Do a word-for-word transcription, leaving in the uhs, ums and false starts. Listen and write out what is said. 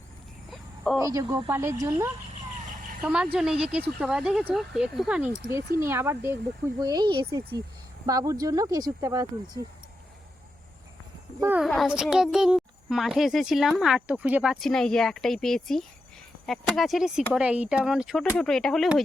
এই যে গোপালের জন্য, তোমার জন্য এই যে কেশুকতা পাতা দেখেছো, একটুখানি, বেশি নেই, আবার দেখবো খুঁজবো। এই এসেছি বাবুর জন্য কেশুকতা পাতা তুলছি। আজকের দিন মাঠে এসেছিলাম, আর তো খুঁজে পাচ্ছি না। এই যে একটাই পেয়েছি, একটা গাছেরই শিকড়, এইটা মানে ছোট ছোট, এটা হলে হয়ে।